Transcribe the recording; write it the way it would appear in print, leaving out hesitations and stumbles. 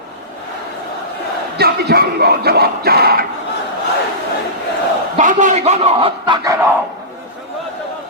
জাতিসংঘ জবাব চায়। গাজায় গণহত্যা কেন?